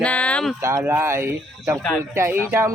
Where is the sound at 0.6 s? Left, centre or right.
Right.